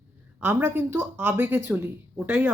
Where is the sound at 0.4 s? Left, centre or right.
Right.